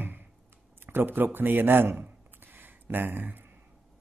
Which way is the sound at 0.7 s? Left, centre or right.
Right.